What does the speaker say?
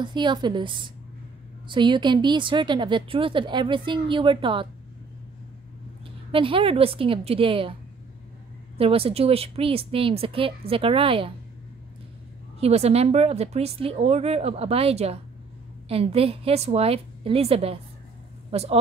Theophilus, so you can be certain of the truth of everything you were taught. When Herod was king of Judea, there was a Jewish priest named Zechariah. He was a member of the priestly order of Abijah, and his wife Elizabeth was